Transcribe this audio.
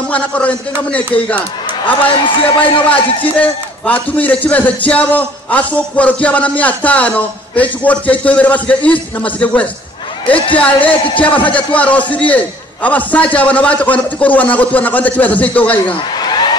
Mwana korogento kenga munekeiga aba MCA baino bachichire batumire chibesa chiabo ase okwarokia abana 500 bechigoti chiaito ibere Masige East na Masige West. Ekiare eki kia abasacha twarosirie abasacha abana bacha kogenda bachikorwana gotwana kwenda chibesa chiaito iga iga.